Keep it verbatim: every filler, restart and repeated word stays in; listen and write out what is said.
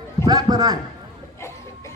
Flag बनाए।